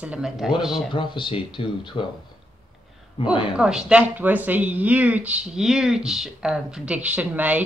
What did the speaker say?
Limitation. What about prophecy 2:12? Oh gosh, that was a huge, huge prediction made.